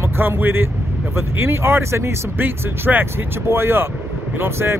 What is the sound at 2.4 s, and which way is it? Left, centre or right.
Speech, right.